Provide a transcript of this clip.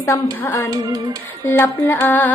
สัมพันธ์ลับลา